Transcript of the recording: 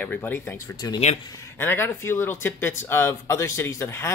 Everybody, thanks for tuning in. And I got a few little tidbits of other cities that have